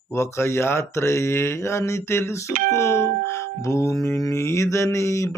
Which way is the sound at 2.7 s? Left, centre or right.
Left.